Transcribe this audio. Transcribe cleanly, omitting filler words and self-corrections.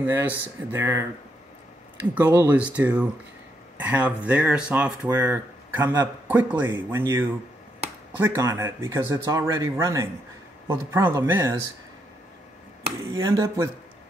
This, their goal is to have their software come up quickly when you click on it because it's already running. Well, the problem is you end up with